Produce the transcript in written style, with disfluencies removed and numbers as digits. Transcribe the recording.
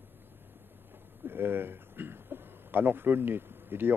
Qanorluunniit.